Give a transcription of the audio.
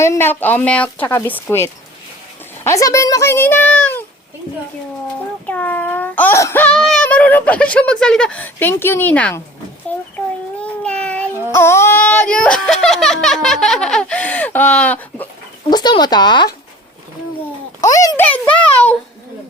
Yung milk, oh, milk, tsaka biscuit. Ano sabihin mo kay Ninang? Thank you. Oh, ay, marunong pala siya magsalita. Thank you, Ninang. Thank you, Ninang. Oh, di ba? Ah, gusto mo ta? Hindi. Oh, hindi daw!